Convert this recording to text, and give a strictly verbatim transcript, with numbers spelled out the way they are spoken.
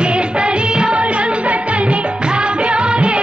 કેસરીયો રંગ તને લાગ્યો રે.